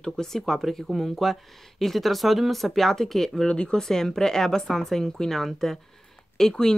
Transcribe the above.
Questi qua, perché comunque il tetrasodium, sappiate che, ve lo dico sempre, è abbastanza inquinante e quindi.